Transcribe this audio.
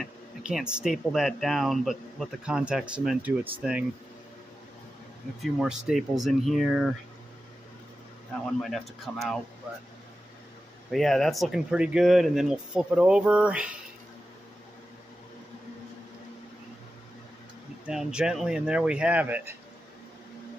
I can't staple that down, but let the contact cement do its thing. A few more staples in here. That one might have to come out, but yeah, that's looking pretty good. And then we'll flip it over. Down gently, and there we have it.